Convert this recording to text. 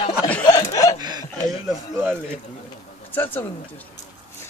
היום נפלו עליהם. קצת סבלנות יש לי.